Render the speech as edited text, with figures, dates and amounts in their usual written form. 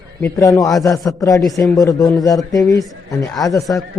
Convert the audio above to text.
मित्रांनो, आज हा 17 डिसेंबर 2023 आणि आज असा.